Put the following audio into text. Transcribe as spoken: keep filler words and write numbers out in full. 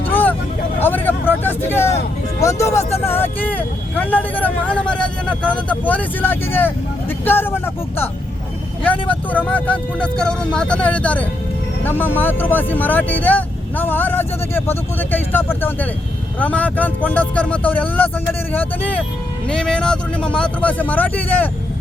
ಅವರಿಗೆ ಪ್ರೊಟೆಸ್ಟ್ಗೆ ಬಂದೋಬಸ್ತನ್ನು ಹಾಕಿ ಕನ್ನಡಿಗರ ಮಾನ ಮರ್ಯಾದೆಯನ್ನು ಕಳೆದಂಥ ಪೊಲೀಸ್ ಇಲಾಖೆಗೆ ಧಿಕ್ಕಾರವನ್ನು ಕೂಗ್ತಾ, ಏನಿವತ್ತು ರಮಾಕಾಂತ್ ಕುಂಡಸ್ಕರ್ ಅವರು ಒಂದು ಮಾತನ್ನ ಹೇಳಿದ್ದಾರೆ, ನಮ್ಮ ಮಾತೃಭಾಷೆ ಮರಾಠಿ ಇದೆ, ನಾವು ಆ ರಾಜ್ಯದಾಗೆ ಬದುಕುವುದಕ್ಕೆ ಇಷ್ಟಪಡ್ತೇವೆ ಅಂತೇಳಿ. ರಮಾಕಾಂತ್ ಕೊಂಡಸ್ಕರ್ ಮತ್ತು ಅವರೆಲ್ಲ ಸಂಗಡಿಗರಿಗೆ ಹೇಳ್ತೀನಿ, ನೀವೇನಾದರೂ ನಿಮ್ಮ ಮಾತೃಭಾಷೆ ಮರಾಠಿ ಇದೆ.